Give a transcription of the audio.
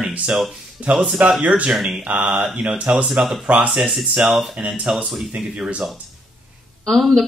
So tell us about your journey. Tell us about the process itself, and then tell us what you think of your result. The